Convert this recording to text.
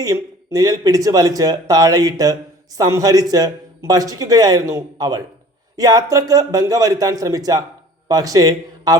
നിഴൽ പിടിച്ചു വലിച്ച് താഴെയിട്ട് സംഹരിച്ച് ഭക്ഷിക്കുകയായിരുന്നു അവൾ. യാത്രക്ക് ഭംഗം വരുത്താൻ ശ്രമിച്ച പക്ഷേ.